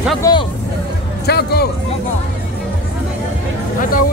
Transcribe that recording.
Choco, Choco.